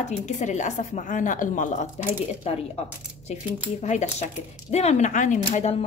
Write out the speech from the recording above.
بينكسر للأسف معانا الملقط بهيدي الطريقة. شايفين كيف؟ بهيدا الشكل دايما بنعاني من هيدا.